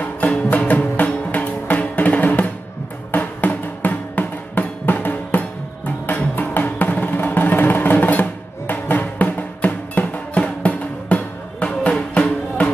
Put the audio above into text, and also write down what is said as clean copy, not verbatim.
(no speech)